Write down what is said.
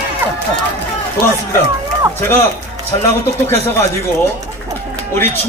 고맙습니다. 제가 잘나고 똑똑해서가 아니고 우리.